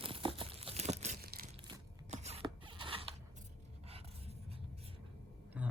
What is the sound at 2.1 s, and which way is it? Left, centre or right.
Zipper, right.